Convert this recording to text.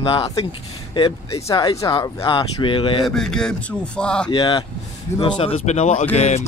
That I think it's harsh, really. Maybe a game too far. Yeah. You know, so there's been a lot of games.